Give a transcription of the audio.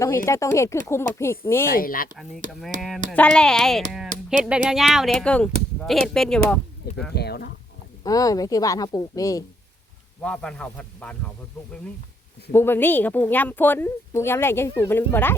เจ้าต้องเฮ็ดคือคุมบักพริกนี่ ใส่ลัก อันนี้ก็แม่น ซะแหละไอ้ แม่น เฮ็ดแบบยาวๆเด้เกิ่งจะเฮ็ดเป็นอยู่บ่ เฮ็ดเป็นแถวเนาะ เออไปคือบ้านเฮาปลูกเด้ ว่าบ้านเฮาพัดปลูกแบบนี้ ปลูกแบบนี้ก็ปลูกยามฝนปลูกยามแล้งจะปลูกมันบ่ได้